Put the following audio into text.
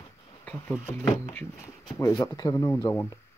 Kappa Bludgeon. Wait, is that the Kevin Owens I want?